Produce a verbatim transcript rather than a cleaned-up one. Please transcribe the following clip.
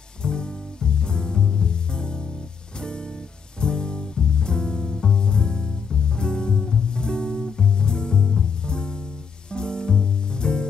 (no speech)